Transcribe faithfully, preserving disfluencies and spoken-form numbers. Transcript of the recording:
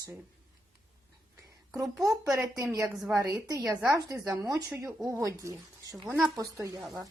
Крупу перед тим, як зварити, я завжди замочую у воді, щоб вона постояла.